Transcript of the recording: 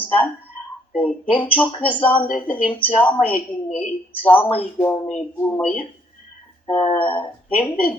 Yüzden hem çok hızlandırdı hem travmaya inmeyi, travmayı görmeyi, bulmayı hem de.